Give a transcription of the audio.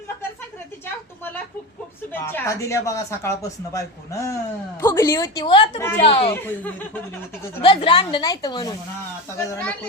मकर संक्रांतीच्या तुम्हाला खूप खूप शुभेच्छा. आता दिल्या बघा सकाळपासून बायको ना. फुगली होती व तुमच्या. फुगली होती, फुगली होती गजरा. गजरा आणलं नाही तर म्हणून. म्हणून हा, आता गजरा.